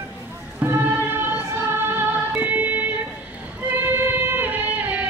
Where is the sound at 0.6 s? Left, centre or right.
Right.